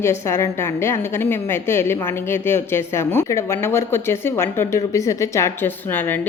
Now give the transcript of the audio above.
చేస్తారంట అండి. అందుకని మేమైతే ఎర్లీ మార్నింగ్ అయితే వచ్చేసాము. ఇక్కడ 1 అవర్కి వచ్చేసి 120 రూపీస్ అయితే చార్జ్ చేస్తున్నారండి.